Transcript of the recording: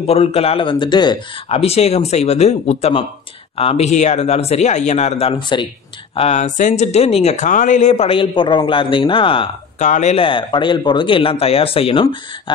பொருட்களால் வந்துட்டு அபிஷேகம் செய்வது உத்தமம். அம்பிகையாக இருந்தாலும் சரி, ஐயனாக இருந்தாலும் சரி. செஞ்சுட்டு நீங்கள் காலையிலே படையல் போடுறவங்களா இருந்தீங்கன்னா காலையில் படையல் போடுறதுக்கு எல்லாம் தயார் செய்யணும்.